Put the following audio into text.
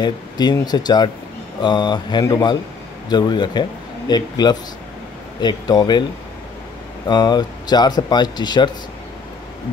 3 से 4 हैंड रुमाल ज़रूरी रखें, एक ग्लव्स, एक टॉवेल, 4 से 5 टी शर्ट्स।